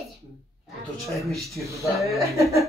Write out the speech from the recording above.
Otur çayını iç diyor.